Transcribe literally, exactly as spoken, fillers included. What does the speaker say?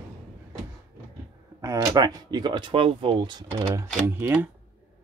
Uh, right, you've got a twelve volt uh, thing here.